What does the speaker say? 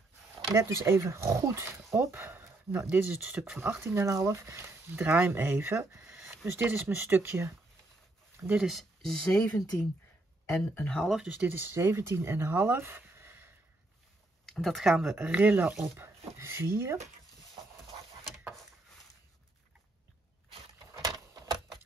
Let dus even goed op. Nou, dit is het stuk van 18,5. Ik draai hem even. Dus dit is mijn stukje. Dit is 17,5. Dus dit is 17,5. Dat gaan we rillen op 4.